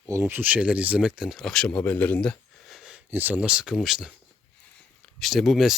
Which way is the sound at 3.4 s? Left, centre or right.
Centre.